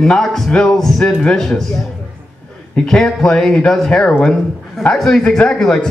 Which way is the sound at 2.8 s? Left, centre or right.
Centre.